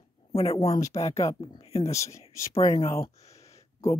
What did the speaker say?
When it warms back up in the spring, I'll go